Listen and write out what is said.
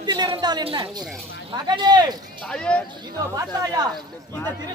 இருந்தால் என்ன மகனே? இதோ பார்த்தாயா இந்த திரு.